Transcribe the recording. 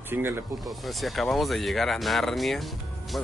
Chíngale, puto. Si acabamos de llegar a Narnia. Bueno,